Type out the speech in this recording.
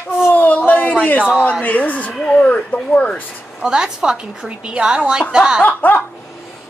Oh, a lady is on me. This is the worst. Oh, that's fucking creepy. I don't like that.